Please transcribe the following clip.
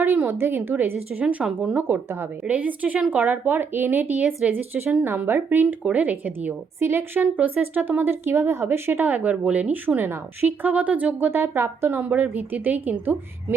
মধ্যে কিন্তু রেজিস্ট্রেশন সম্পূর্ণ করতে হবে। রেজিস্ট্রেশন করার পর NATS registration number print করে রেখে দিও। সিলেকশন প্রসেসটা তোমাদের কিভাবে হবে সেটাও একবার বলে নি, শুনে নাও। শিক্ষাগত যোগ্যতায় প্রাপ্ত নম্বরের ভিত্তিতেই কিন্তু।